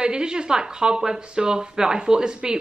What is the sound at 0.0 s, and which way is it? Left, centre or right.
Speech, right.